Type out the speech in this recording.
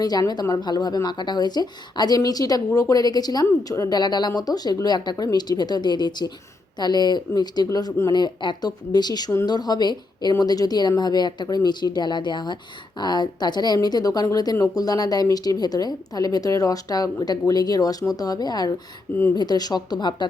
জানবে তোমার ভালোভাবে মাখাটা হয়েছে। আর যে মিষ্টিটা গুঁড়ো করে রেখেছিলাম ডালা ডালা মতো, সেগুলো একটা করে মিষ্টির ভেতর দিয়ে দিচ্ছি। তাহলে মিষ্টিগুলো মানে এত বেশি সুন্দর হবে এর মধ্যে যদি এরমভাবে একটা করে মিষ্টির ডেলা দেওয়া হয়। আর তাছাড়া এমনিতে দোকানগুলোতে নকুলদানা দেয় মিষ্টির ভেতরে, তাহলে ভেতরে রসটা এটা গলে গিয়ে রস মতো হবে, আর ভেতরে শক্ত ভাবটা।